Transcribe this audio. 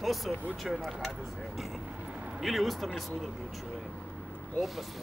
To se odlučuje na HDZ-u. Ili Ustavni sud odlučuje. Opasno.